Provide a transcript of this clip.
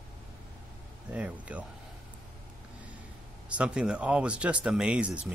There we go. Something that always just amazes me.